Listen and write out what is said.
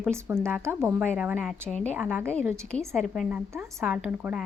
Table spoon దాకా బొంబాయి రవ్వని add చేయండి. అలాగే ఈ రుచికి సరిపడినంత సాల్ట్ను కూడా.